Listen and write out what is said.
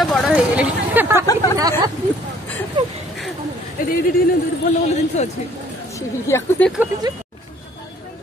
ବଡ଼ ହେଇଗଲେଣି। ଏଠି ଭଲ ଭଲ ଜିନିଷ ଅଛି। ୟାକୁ ଦେଖୁଛୁ।